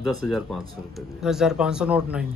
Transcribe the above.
10,500 रुपये। 10,500 नोट 9।